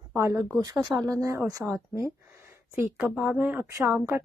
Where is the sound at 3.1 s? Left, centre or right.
Centre.